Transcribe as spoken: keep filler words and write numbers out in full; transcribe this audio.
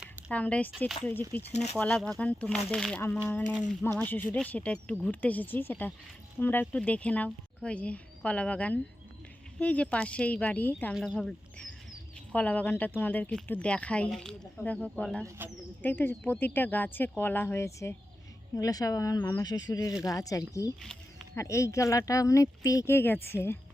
তা আমরা এসেছি একটু ওই যে পিছনে কলা বাগান তোমাদের আমার মানে মামা শ্বশুরের, সেটা একটু ঘুরতে এসেছি, সেটা তোমরা একটু দেখে নাও। ওই যে কলা বাগান, এই যে পাশেই বাড়ি। তা আমরা ভাব কলা বাগানটা তোমাদেরকে একটু দেখাই। দেখো কলা দেখতে পাচ্ছি, প্রতিটা গাছে কলা হয়েছে। এগুলো সব আমার মামা শ্বশুরের গাছ আর কি। আর এই কলাটা মানে পেকে গেছে।